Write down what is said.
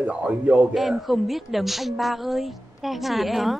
Gọi vô kìa. Em không biết đấm anh ba ơi. Chỉ em.